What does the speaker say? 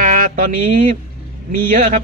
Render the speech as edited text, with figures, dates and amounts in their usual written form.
ตอนนี้ มีเยอะครับ